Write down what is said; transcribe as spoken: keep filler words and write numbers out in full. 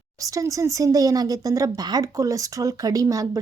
ಸಬ್ಸ್ಟೆನ್ಸಸ್ಸಿಂದ ಏನಾಗೈತೆ ಅಂದ್ರೆ bad cholesterol ಕಡಿಮೆ.